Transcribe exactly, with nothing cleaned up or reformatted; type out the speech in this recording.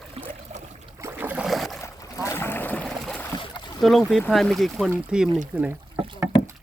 ตัวลงฝีพายมีกี่คนทีมนี่คือไหน?